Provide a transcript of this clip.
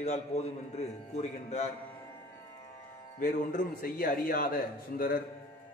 செய்தால் போதும் என்று கூறுகின்றார். வேறு ஒன்றும் செய்ய அறியாத சுந்தரர்.